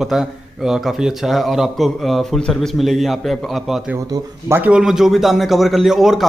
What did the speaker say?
पता है काफ़ी अच्छा है और आपको फुल सर्विस मिलेगी यहाँ पे आप आते हो तो। बाकी ऑलमोस्ट जो भी था हमने कवर कर लिया और।